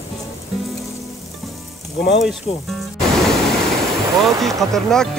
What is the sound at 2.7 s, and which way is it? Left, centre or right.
Music, centre.